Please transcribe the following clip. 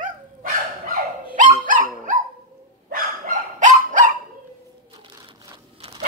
She's